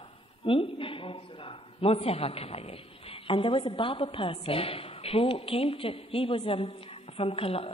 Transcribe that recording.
Montserrat Caballé. And there was a Baba person who came to, he was from